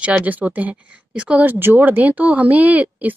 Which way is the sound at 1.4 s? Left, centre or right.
Right.